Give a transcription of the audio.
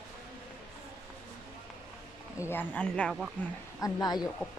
Ayan, ang lawak na. Ang layo ko pa.